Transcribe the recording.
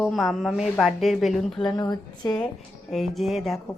মাম্মামের বার্থডের বেলুন ফোলানো হচ্ছে, এই যে দেখো।